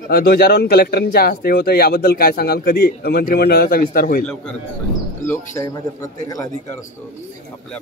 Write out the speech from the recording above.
ध्वजारोहण कलेक्टरांच्या हस्ते होतं, याबद्दल काय सांगाल? कधी मंत्रिमंडळाचा विस्तार होईल? लवकरच. लोकशाहीमध्ये प्रत्येकाला अधिकार असतो आपल्या.